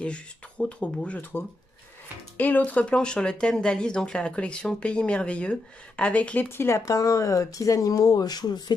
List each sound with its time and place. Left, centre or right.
0.0 s speech: centre
6.5 s speech: left
6.9 s speech: left